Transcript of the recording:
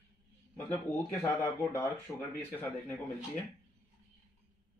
मतलब ऊद के साथ आपको डार्क शुगर भी इसके साथ देखने को मिलती है।